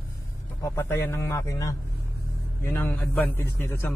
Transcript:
Mapapatayan ng makina. Yun ang advantage nito sa